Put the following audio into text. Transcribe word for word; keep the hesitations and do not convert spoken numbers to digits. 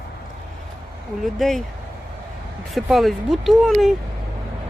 У людей обсипались бутони.